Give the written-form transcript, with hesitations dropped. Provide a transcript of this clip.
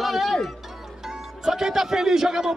Só quem tá feliz joga a mão.